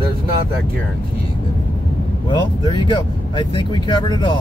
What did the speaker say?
There's not that guarantee. Well, there you go. I think we covered it all.